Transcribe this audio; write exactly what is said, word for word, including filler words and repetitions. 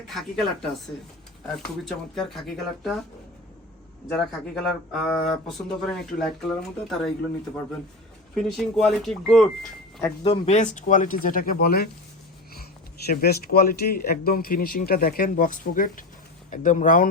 খাকি কালারটা আছে, আহ, খুবই চমৎকার খাকি কালারটা। যারা খাকি কালার পছন্দ করেন একটু লাইট কালারের মধ্যে, তারা এগুলো নিতে পারবেন। Finishing quality good, একদম বেস্ট কোয়ালিটি যেটাকে বলে সে বেস্ট কোয়ালিটি। একদম ফিনিশিংটা দেখেন, বক্স পকেট একদম রাউন্ড।